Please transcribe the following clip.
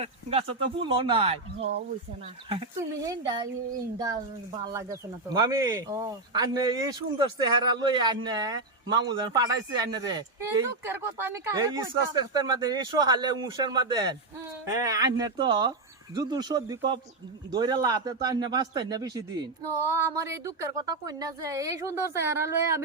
গাছে তো ফুলও নাই। হ, হইছে না, তুমি হেন্দা হেন্দা ভাল লাগতেছে না তো। মামি। ও। আন্নে এই সুন্দর চেহারা লই আন্নে মামু জান পাঠাইছে আন্নে রে। এই দুঃখের কথা আমি কারে এই কইতাম? ইসকাসের মধ্যে, এই সহালে উষের মধ্যে, হ্যাঁ, আন্নে তো যদি সর্দি কপ দইরা লাতে তো আন্নে বাঁচতেন না বেশি দিন। ও, আমার এই দুঃখের কথা কই না যে এই সুন্দর চেহারা লয়ে আমি।